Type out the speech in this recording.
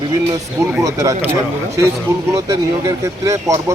বিভিন্ন স্কুলগুলোতে রাজ্যে, সেই স্কুলগুলোতে নিয়োগের ক্ষেত্রে পর্বত।